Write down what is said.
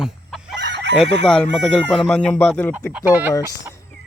Eh total, matagal pa naman yung Battle of TikTokers.